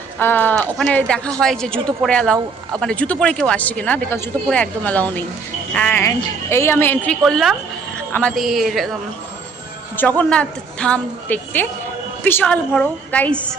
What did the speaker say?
ওখানে দেখা হয় যে জুতো পরে অ্যালাউ, মানে জুতো পরে কেউ আসছে কিনা, because জুতো পরে একদম অ্যালাউ নেই। অ্যান্ড এই আমি এন্ট্রি করলাম আমাদের জগন্নাথ ধাম দেখতে। বিশাল বড় গাইস।